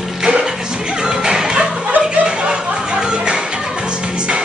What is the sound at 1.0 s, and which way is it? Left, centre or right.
Music, right.